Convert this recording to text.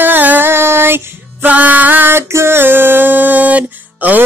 If I could.